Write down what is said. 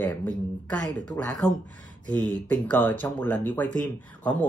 Để mình cai được thuốc lá không? Thì tình cờ trong một lần đi quay phim có một.